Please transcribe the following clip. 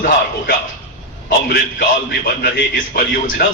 सुधार होगा। अमृत काल में बन रहे इस परियोजना।